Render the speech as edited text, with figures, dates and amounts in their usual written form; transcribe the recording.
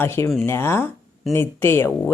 മഹിമ്ന നിത്യയൗവ.